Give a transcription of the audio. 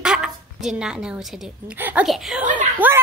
I did not know what to do. Okay. What?